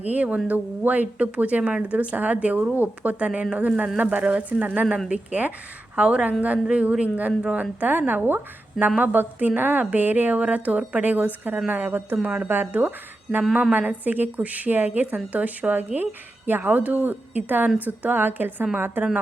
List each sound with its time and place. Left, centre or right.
0.1 s a woman's voice: right